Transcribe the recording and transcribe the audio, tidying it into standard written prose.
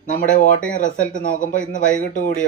നമ്മുടെ voting result നോക്കുമ്പോൾ ഇന്ന് വൈകിട്ട് കൂടി.